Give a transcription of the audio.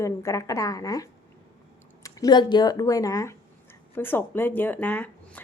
อนกรกฎานะ เลือกเยอะด้วยนะ พฤษภเลือกเยอะนะ